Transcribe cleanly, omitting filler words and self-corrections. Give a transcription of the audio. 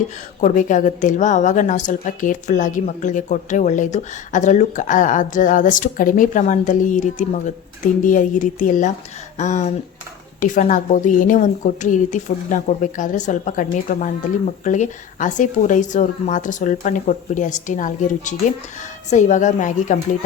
ಕೊಡಬೇಕಾಗುತ್ತೆ ಅಲ್ವಾ? ಆವಾಗ ನಾವು ಸ್ವಲ್ಪ ಕೇರ್ಫುಲ್ಲಾಗಿ ಮಕ್ಕಳಿಗೆ ಕೊಟ್ಟರೆ ಒಳ್ಳೆಯದು. ಅದರಲ್ಲೂ ಆದಷ್ಟು ಕಡಿಮೆ ಪ್ರಮಾಣದಲ್ಲಿ ಈ ರೀತಿ ತಿಂಡಿ, ಈ ರೀತಿ ಎಲ್ಲ ಟಿಫನ್ ಆಗ್ಬೋದು, ಏನೇ ಒಂದು ಕೊಟ್ಟರು ಈ ರೀತಿ ಫುಡ್ನ ಕೊಡಬೇಕಾದ್ರೆ ಸ್ವಲ್ಪ ಕಡಿಮೆ ಪ್ರಮಾಣದಲ್ಲಿ ಮಕ್ಕಳಿಗೆ ಆಸೆ ಪೂರೈಸೋರ್ಗೆ ಮಾತ್ರ ಸ್ವಲ್ಪನೇ ಕೊಟ್ಬಿಡಿ ಅಷ್ಟೇ, ನಾಲ್ಗೆ ರುಚಿಗೆ. ಸೊ ಇವಾಗ ಮ್ಯಾಗಿ ಕಂಪ್ಲೀಟ್.